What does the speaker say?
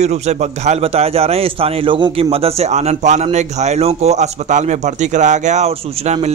रूप से घायल बताए जा रहे हैं। स्थानीय लोगों की मदद से आनन फानन में घायलों को अस्पताल में भर्ती कराया गया और सूचना मिलने।